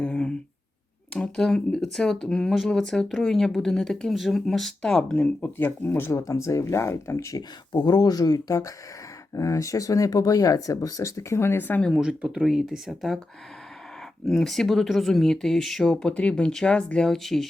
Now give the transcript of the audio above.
От, це от, можливо, це отруєння буде не таким же масштабним, от як, можливо, там заявляють там, чи погрожують, так. Щось вони побояться, бо все ж таки вони самі можуть потруїтися, так. Всі будуть розуміти, що потрібен час для очищення.